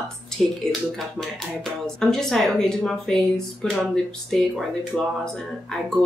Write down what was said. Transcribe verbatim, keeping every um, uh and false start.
Take a look at my eyebrows. I'm just like, okay, do my face, put on lipstick or lip gloss, and I go.